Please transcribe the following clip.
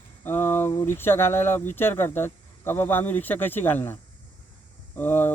रिक्षा घालायला विचार करतात का बाबा आम्ही रिक्षा कशी घालणार.